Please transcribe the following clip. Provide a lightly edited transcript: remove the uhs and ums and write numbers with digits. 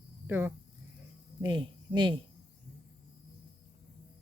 ดู นี่นี่